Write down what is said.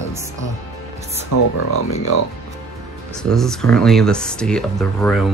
Oh, it's so overwhelming, y'all. So this is currently the state of the room.